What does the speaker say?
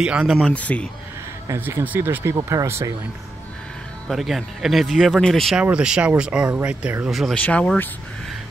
The Andaman Sea. As you can see, there's people parasailing. But again, and if you ever need a shower, the showers are right there. Those are the showers.